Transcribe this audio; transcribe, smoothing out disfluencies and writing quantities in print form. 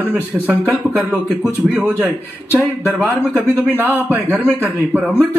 में संकल्प कर लो कि कुछ भी हो जाए, चाहे दरबार में कभी कभी ना आ पाए, घर में कर लें, पर अमृत।